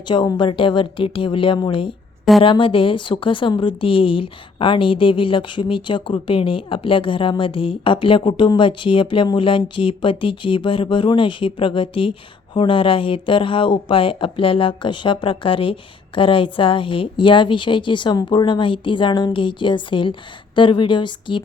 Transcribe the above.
उंबरठ्यावरती ठेवल्यामुळे घरामध्ये सुखसमृद्धी येईल आणि देवी लक्ष्मीच्या कृपेने आपल्या घरामध्ये आपल्या कुटुंबाची, आपल्या मुलांची, पतीची भरभरून अशी प्रगती होणार आहे. तर हा उपाय आपल्याला कशा प्रकारे करायचा आहे याविषयीची संपूर्ण माहिती जाणून घ्यायची असेल तर व्हिडिओ स्किप